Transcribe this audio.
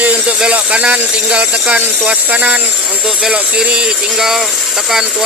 Untuk belok kanan tinggal tekan tuas kanan, untuk belok kiri tinggal tekan tuas.